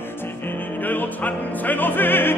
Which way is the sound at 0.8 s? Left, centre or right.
Left.